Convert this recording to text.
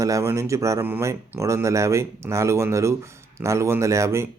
50 నుంచి ప్రారంభమై 350, 400, 450.